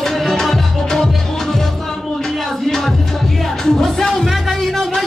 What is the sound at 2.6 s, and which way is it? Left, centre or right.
Music, centre.